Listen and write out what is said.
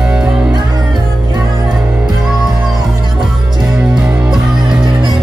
Come on, oh, I want you.